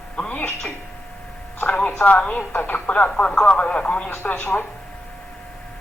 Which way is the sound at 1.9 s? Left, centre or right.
Left.